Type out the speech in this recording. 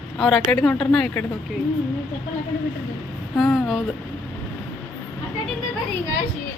ಅವ್ರು ಆ ಕಡೆದು ಹೊಂಟ್ರ, ನಾವು ಈ ಕಡೆ ಹೋಗ್ತೀವಿ. ಹಾಂ, ಹೌದು.